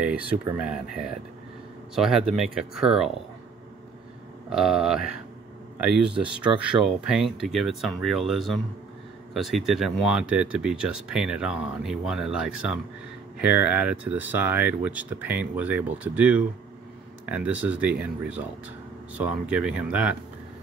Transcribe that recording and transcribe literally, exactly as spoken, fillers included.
A Superman head. So I had to make a curl. Uh, I used the structural paint to give it some realism because he didn't want it to be just painted on. He wanted like some hair added to the side, which the paint was able to do. And this is the end result. So I'm giving him that.